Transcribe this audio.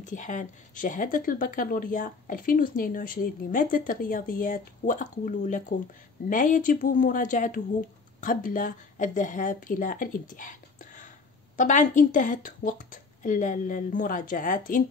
امتحان شهادة البكالوريا 2022 لمادة الرياضيات، وأقول لكم ما يجب مراجعته قبل الذهاب إلى الامتحان. طبعا انتهت وقت المراجعات.